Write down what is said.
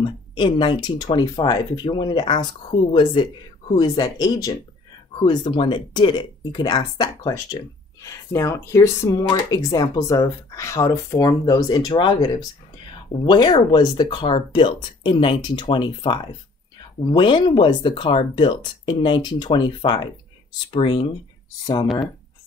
In 1925? If you wanted to ask who was it, who is that agent, who is the one that did it, you could ask that question. Now, here's some more examples of how to form those interrogatives. Where was the car built in 1925? When was the car built in 1925? Spring, summer,